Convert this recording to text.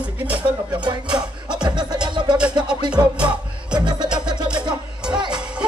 If you turn up your point up, I better say I love you, make you happy come back. Better say that you make you, hey.